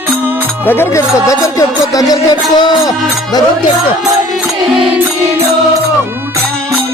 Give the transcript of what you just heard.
దగ్గరికి పెట్టుకో, దగ్గరికి పెట్టుకో, దగ్గరికి పెట్టుకో, దగ్గరికి పెట్టుకో.